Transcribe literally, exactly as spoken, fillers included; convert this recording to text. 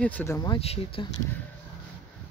Это дома чьи-то.